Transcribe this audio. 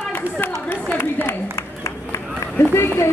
Lives are still at risk every day. The thing is,